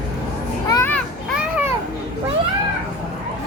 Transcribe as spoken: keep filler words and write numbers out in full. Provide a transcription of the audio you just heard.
Ah, ah, kuya!